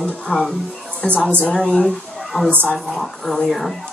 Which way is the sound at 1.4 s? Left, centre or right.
Centre.